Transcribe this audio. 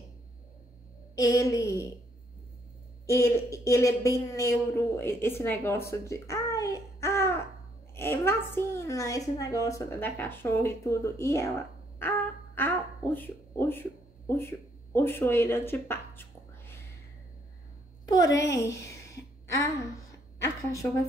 Ele é bem neuro, esse negócio de ai, ah, é vacina, esse negócio da cachorra e tudo. E ela, o ele antipático. Porém, a cachorra é